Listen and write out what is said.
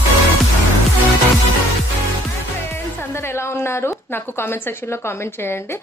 Friends, అందరు ఎలా ఉన్నారు? నాకు కామెంట్ సెక్షన్లో కామెంట్ చేయండి.